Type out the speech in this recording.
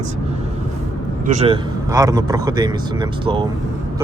Дуже гарну проходимість, одним словом.